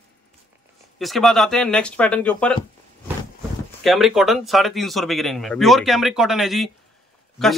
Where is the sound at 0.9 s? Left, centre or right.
Centre.